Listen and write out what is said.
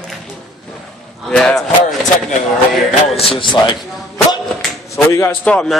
Yeah. That's hard techno earlier. That was just like. So what you guys thought, man?